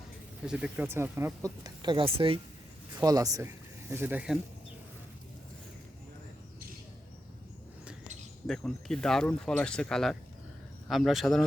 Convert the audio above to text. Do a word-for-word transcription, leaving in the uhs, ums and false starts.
এই যে দেখতে পাচ্ছেন আপনারা, প্রত্যেকটা গাছেই ফল আছে। এই যে দেখেন, দেখুন কি দারুণ ফল আসছে কালার। আমরা সাধারণত।